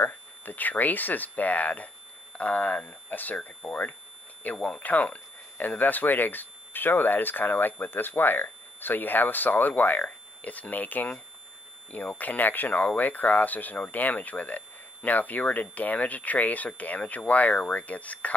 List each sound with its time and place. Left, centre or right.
0.5 s speech: left